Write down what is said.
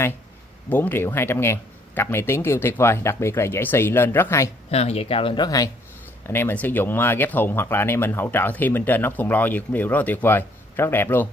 4.200.000. Cặp này tiếng kêu tuyệt vời, đặc biệt là giải xì lên rất hay ha, giải cao lên rất hay. Anh em mình sử dụng ghép thùng hoặc là anh em mình hỗ trợ thêm bên trên nóc thùng lo gì cũng đều rất là tuyệt vời, rất đẹp luôn.